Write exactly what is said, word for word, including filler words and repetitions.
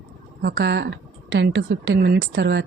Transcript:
ఒక ten to fifteen minutes తర్వాత.